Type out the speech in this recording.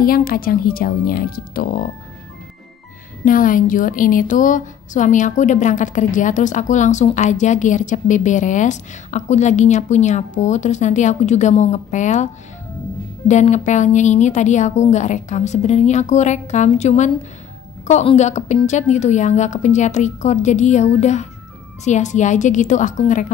Yang kacang hijaunya gitu. Nah lanjut, ini tuh suami aku udah berangkat kerja, terus aku langsung aja gercep beberes. Aku lagi nyapu-nyapu, terus nanti aku juga mau ngepel. Dan ngepelnya ini tadi aku nggak rekam. Sebenarnya aku rekam, cuman kok nggak kepencet gitu ya, nggak kepencet record. Jadi ya udah sia-sia aja gitu aku ngerekam.